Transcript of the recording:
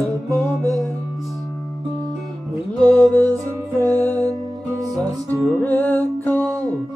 Moments with lovers and friends I still recall.